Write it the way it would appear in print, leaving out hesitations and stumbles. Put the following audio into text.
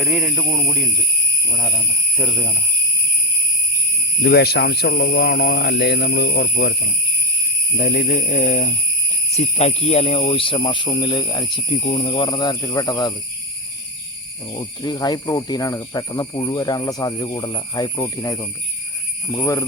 ചെറിയ രണ്ട് കൂണും കൂടി ഉണ്ട് ഇവിടെ. അതാണ്ട ചെറുത് കാണാം. ഇത് വിഷാംശം ഉള്ളതാണോ അല്ലേ നമ്മൾ ഉറപ്പ് വരുത്തണം. എന്തായാലും ഇത് സിത്താക്കി അല്ലെങ്കിൽ ഓയിസ്റ്റർ മഷ്റൂമിൽ അല്ലെങ്കിൽ ചിപ്പി കൂണെന്നൊക്കെ പറഞ്ഞ തരത്തിൽ പെട്ടതാണ്. അത് ഒത്തിരി ഹൈ പ്രോട്ടീനാണ്. പെട്ടെന്ന് പുഴു വരാനുള്ള സാധ്യത കൂടുതലാണ് ഹൈ പ്രോട്ടീൻ ആയതുകൊണ്ട്. നമുക്ക് വെറുതെ.